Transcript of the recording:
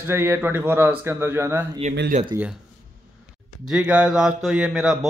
ये 24 आवर्स के अंदर जो है ना ये मिल जाती है। जी गाइस, आज तो ये मेरा।